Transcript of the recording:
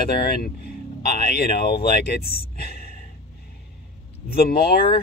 And, you know, like, it's the more